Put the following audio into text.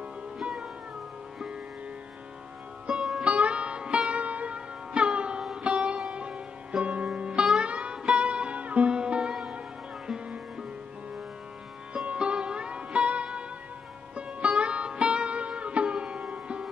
(no speech)